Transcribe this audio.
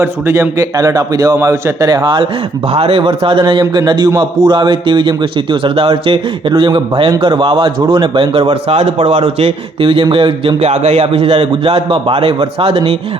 સુધી જેમ કે એલર્ટ આપી દેવામાં આવ્યું છે. અત્યારે હાલ ભારે વરસાદ અને જેમ કે નદીઓમાં પૂર આવે તેવી જેમ કે સ્થિતિઓ સર્જાવે છે. એટલું જેમ કે ભયંકર વાવાઝોડું અને ભયંકર વરસાદ પડવાનો છે તેવી જેમ કે આગાહી આપી છે. ત્યારે ગુજરાતમાં ભારે વરસાદની.